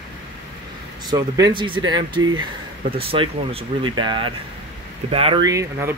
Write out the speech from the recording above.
So the bin's easy to empty, but the cyclone is really bad. The battery, another